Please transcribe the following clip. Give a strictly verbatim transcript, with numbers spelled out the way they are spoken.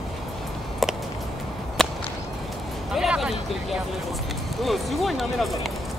滑らかにいってる気がする。うん、すごい滑らかだ。